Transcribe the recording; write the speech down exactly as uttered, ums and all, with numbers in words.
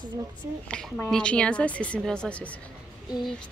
Çizmek için okuma Niçin yazar? Sesin biraz daha sesi. Ee,